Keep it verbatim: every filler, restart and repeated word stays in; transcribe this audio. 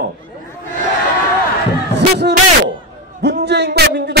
스스로 문재인과 민주당.